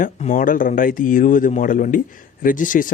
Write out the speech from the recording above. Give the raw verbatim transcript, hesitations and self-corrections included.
Model ரெண்டாயிரத்தி இருபது model வண்டி. ரெஜிஸ்ட்ரேஷன்.